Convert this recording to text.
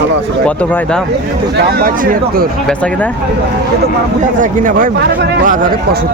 কত ভাই দাম? দাম ভাই 76। বেচা কিনা? বেচা কিনা ভাই বাজারে 75।